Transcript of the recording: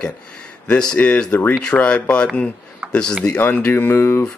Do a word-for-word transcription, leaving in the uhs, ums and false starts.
This is the retry button. This is the undo move.